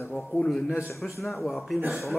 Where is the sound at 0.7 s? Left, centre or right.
Left.